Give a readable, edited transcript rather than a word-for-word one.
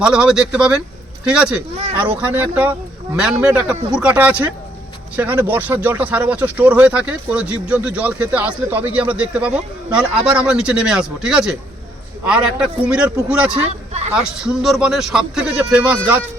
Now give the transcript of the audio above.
ভালোভাবে দেখতে পাবেন, ঠিক আছে। আর ওখানে একটা ম্যানমেড একটা পুকুর কাটা আছে, সেখানে বর্ষার জলটা সারা বছর স্টোর হয়ে থাকে। কোনো জীবজন্তু জল খেতে আসলে তবে গিয়ে আমরা দেখতে পাবো, নাহলে আবার আমরা নিচে নেমে আসবো, ঠিক আছে। আর একটা কুমিরের পুকুর আছে। আর সুন্দরবনের সব থেকে যে ফেমাস গাছ।